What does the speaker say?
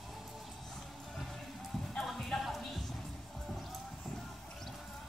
Elevate up on me.